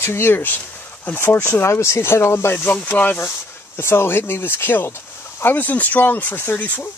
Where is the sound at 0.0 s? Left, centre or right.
Left.